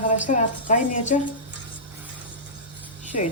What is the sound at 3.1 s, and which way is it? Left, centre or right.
Speech, left.